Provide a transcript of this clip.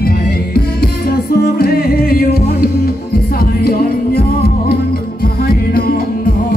จะสวมเลยวนสายย้อนย้อนมาให้น้องนอ